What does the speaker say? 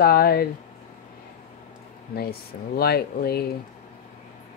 Side, nice and lightly.